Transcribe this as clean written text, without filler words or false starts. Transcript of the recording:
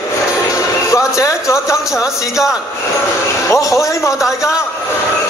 或者仲有更長嘅時間，我好希望大家。